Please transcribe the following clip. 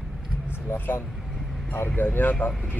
Silakan, harganya tak.